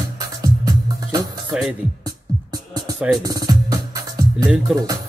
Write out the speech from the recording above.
شوف صعيدي صعيدي ال intro.